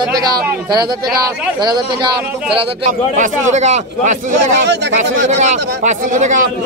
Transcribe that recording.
টাকা, 4000 টাকা, 4000 টাকা, 4000 টাকা, 500 টাকা, 500 টাকা, 500 টাকা, 500 টাকা।